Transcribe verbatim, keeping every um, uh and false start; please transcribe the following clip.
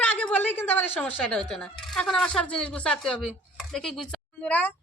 আগে বললেই কিন্তু আমার এই সমস্যাটা হতো না। এখন আমার সব জিনিস গুছাতে হবে। দেখি গুছা। বন্ধুরা।